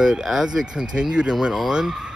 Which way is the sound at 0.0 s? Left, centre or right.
Centre.